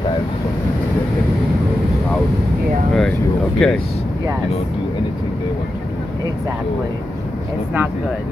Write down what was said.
Some people, they can even close out. Right. Your face, you know, do anything they want to do. Exactly. So it's not good.